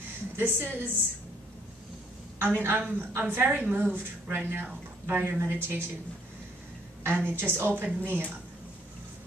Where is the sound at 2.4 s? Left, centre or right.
Right.